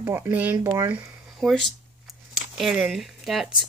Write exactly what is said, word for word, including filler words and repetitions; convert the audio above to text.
main barn horse. And then that's